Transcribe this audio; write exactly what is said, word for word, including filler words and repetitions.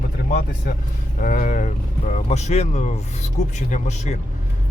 Триматися е, е, машин, в скупчення машин.